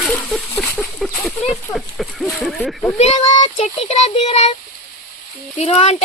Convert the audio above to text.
ఉబ్బినా చెట్టుకి రా, దిగరా. తిను అంటే.